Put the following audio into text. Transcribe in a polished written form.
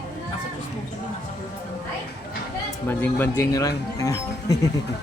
Banjing-banjing na lang.